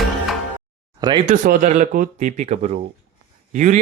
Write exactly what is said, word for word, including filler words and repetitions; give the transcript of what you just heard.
రైతు సోదరులకు తీపి కబురు. యూరియా.